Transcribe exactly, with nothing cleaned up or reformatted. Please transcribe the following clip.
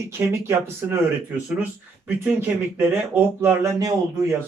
Kemik yapısını öğretiyorsunuz. Bütün kemiklere oklarla ne olduğu yazıyor.